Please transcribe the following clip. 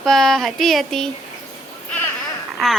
Hati-hati.